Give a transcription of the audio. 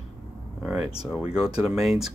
All right, so we go to the main